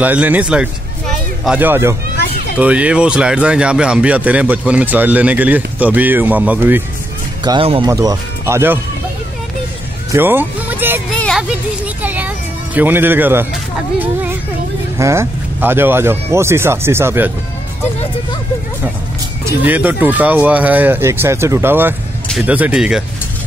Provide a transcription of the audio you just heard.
Slide लेनी slide? आ जाओ आ जाओ। तो ये वो स्लाइड्स हैं जहाँ पे हम भी आते रहे बचपन में स्लाइड लेने के लिए। तो अभी उमामा को भी, कहाँ है उमामा? तो आप आ जाओ। क्यों? मुझे अभी दिल नहीं कर रहा। क्यों नहीं दिल कर रहा? अभी मैं हैं? आ जाओ आ जाओ। वो शीशा शीशा पे आ जाओ। ये तो टूटा हुआ है, एक साइड से टूटा हुआ है, इधर से ठीक है।